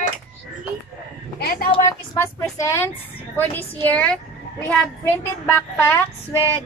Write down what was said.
And our Christmas presents for this year, we have printed backpacks with